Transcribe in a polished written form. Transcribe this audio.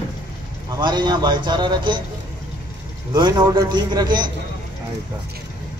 हमारे यहाँ भाईचारा रखें, law and order ठीक रखें।